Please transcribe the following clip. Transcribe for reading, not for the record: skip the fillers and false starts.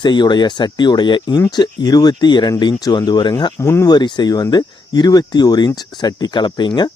சட்டியுடைய inch 22 inch வந்து வருங்க. முன் வரிசை வந்து 21 இன்ச் சட்டி கலப்பைங்க.